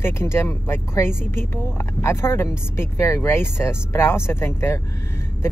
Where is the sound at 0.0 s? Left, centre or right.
Left.